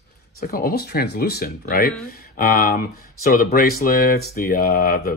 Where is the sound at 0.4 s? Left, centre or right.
Left.